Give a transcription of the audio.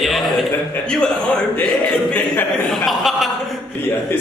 Yeah. You at home? Yeah. Could be. Yeah.